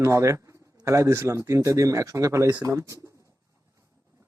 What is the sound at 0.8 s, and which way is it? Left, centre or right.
Speech, right.